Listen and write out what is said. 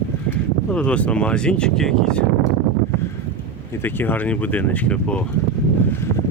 Ну, тут ось там магазинчики якісь. І такі гарні будиночки по.